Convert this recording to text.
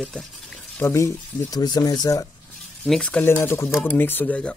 तो अभी ये थोड़ी समय ऐसा मिक्स कर लेना है तो खुद ब खुद मिक्स हो जाएगा।